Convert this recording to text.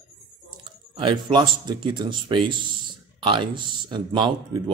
I flushed the kitten's face, eyes, and mouth with